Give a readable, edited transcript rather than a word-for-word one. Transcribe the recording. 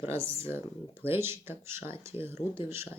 Образ плечі так вжаті, груди вжаті.